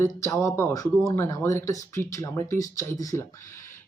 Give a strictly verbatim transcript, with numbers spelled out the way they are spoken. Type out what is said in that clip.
চাওয়া পাওয়া শুধু অন্যায় না, আমাদের একটা স্পিরিট ছিল, আমরা একটা কিছু চাইতেছিলাম।